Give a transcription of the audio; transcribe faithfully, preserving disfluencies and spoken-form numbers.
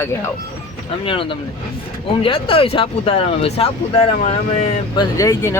લાગે આવો, સમજાણું તમને? હું જતા હોય સાપુતારામાં, સાપુતારામાં અમે બસ જઈ જઈને.